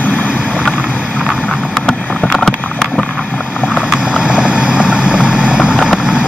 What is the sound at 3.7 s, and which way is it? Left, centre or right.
Vehicle, centre.